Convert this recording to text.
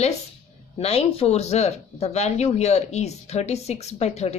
Plus 9 fours are, the value here is 36 by 36.